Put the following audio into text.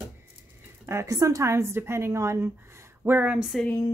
Because sometimes, depending on where I'm sitting